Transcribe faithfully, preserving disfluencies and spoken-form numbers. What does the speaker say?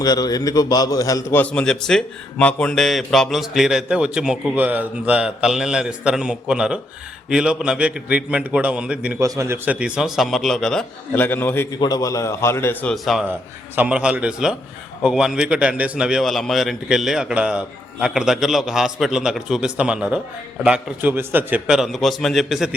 గారు ఎందుకు బాబు హెల్త్ కోసం అని చెప్పి మాకుండే ప్రాబ్లమ్స్ క్లియర్ అయితే వచ్చి మొక్కు తలనీలాలు ఇస్తారని మొక్కున్నారు. ఈలోపు నవ్యకి ట్రీట్మెంట్ కూడా ఉంది, దీనికోసం అని చెప్పి తీసాం. సమ్మర్లో కదా, ఇలాగ నోహికి కూడా వాళ్ళ హాలిడేస్, సమ్మర్ హాలిడేస్లో ఒక one week ten days నవ్య వాళ్ళ అమ్మగారి ఇంటికి వెళ్ళి అక్కడ అక్కడ దగ్గరలో ఒక హాస్పిటల్ ఉంది, అక్కడ చూపిస్తామన్నారు. ఆ డాక్టర్ చూపిస్తే అది చెప్పారు, అందుకోసం అని చెప్పేసి.